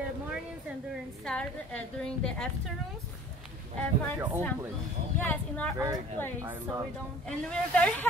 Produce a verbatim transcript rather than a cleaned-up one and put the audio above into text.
Mornings and during Saturday, uh, during the afternoons. Uh, for Your own example, place. Yes, in our own Very good. place. So we I love don't, and we are very.